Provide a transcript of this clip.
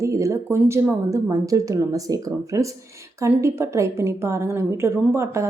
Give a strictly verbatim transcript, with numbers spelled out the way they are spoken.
இதில் கொஞ்சமாக வந்து மஞ்சள் தூள் நம்ம சேர்க்குறோம் ஃப்ரெண்ட்ஸ். கண்டிப்பாக ட்ரை பண்ணி பாருங்கள். நம்ம வீட்டில் ரொம்ப அட்டகாச.